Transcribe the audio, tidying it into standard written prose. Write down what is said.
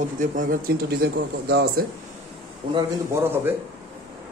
মধ্যে দিয়ে মনে করেন তিনটা ডিজাইন দেওয়া আছে। ওনার কিন্তু বড় হবে।